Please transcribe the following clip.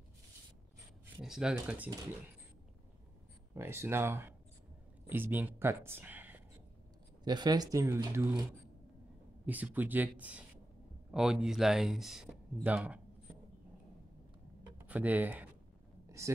Yeah, so that's the cutting plane. Right, so now it's being cut. The first thing we will do is to project all these lines down. For the